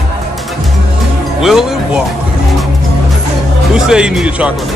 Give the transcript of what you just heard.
Willy Wonka. Who said you need a chocolate?